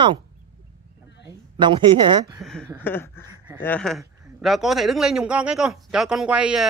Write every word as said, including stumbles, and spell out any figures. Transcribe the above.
Không? Đồng ý. Đồng ý hả? Dạ. Rồi cô thể đứng lên dùng con cái cô, cho con quay.